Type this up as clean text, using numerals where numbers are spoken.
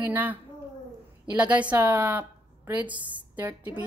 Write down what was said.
Na. Ilagay sa fridge 30.